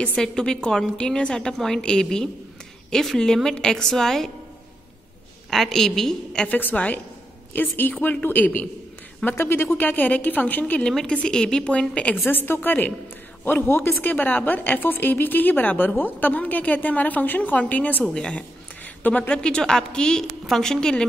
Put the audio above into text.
Is said to be continuous at a point AB if limit xy at AB fxy is equal to AB। मतलब कि देखो क्या कह रहे हैं कि फंक्शन की लिमिट किसी AB point पे एग्जिस्ट तो करे और हो किसके बराबर, f of AB के ही बराबर हो, तब हम क्या कहते हैं हमारा फंक्शन कॉन्टिन्यूस हो गया है। तो मतलब कि जो आपकी फंक्शन की